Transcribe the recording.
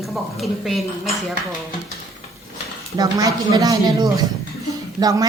เขาบอกกินเป็นไม่เสียของ ดอกไม้กินไม่ได้นะลูก ดอกไม้